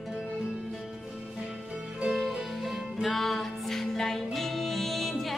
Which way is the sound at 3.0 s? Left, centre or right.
Centre.